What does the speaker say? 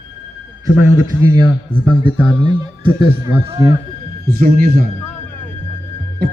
Czy mają do czynienia z bandytami, czy też właśnie z żołnierzami.